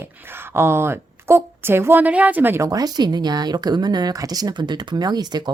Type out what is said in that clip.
꼭 제 후원을 해야지만 이런 걸 할 수 있느냐 이렇게 의문을 가지시는 분들도 분명히 있을 거고.